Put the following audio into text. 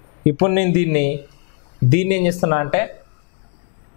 ఇప్పుడు నేను దీన్ని ఏం చేస్తున్నా అంటే